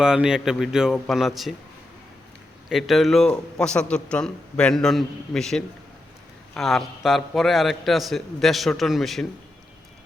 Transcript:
নিয়ে একটা ভিডিও বানাচ্ছি। এটা হলো 75 টন ব্যান্ডন মেশিন, আর তারপরে আরেকটা আছে 150 টন মেশিন।